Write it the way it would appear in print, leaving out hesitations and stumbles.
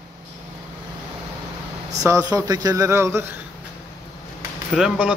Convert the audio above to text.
Sağ sol tekerleri aldık. Fren.